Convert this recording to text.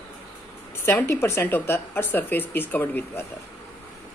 70% of the earth surface is covered with water.